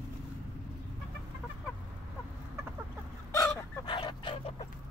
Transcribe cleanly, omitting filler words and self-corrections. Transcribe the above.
(no speech)